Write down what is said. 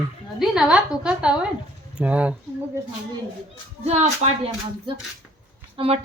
દીના વાતો કરતા હોય ને. હા. મગજમાં બેહી ગયું. જો આ પાટિયામાં જો આમાં.